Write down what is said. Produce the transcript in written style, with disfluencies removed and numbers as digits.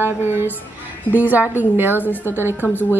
Drivers. These are the nails and stuff that it comes with.